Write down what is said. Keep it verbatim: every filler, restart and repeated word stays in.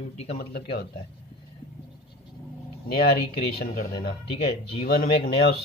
का मतलब क्या होता है? नया रिक्रिएशन कर देना, ठीक है, जीवन में एक नया।